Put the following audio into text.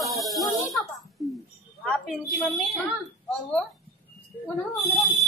Mummy papa. आप इनकी mummy हैं? हाँ। और वो?